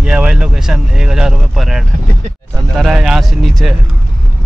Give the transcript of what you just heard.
ये भाई लोकेशन 1000 रुपये पर हेड। चलता रहा यहाँ से नीचे।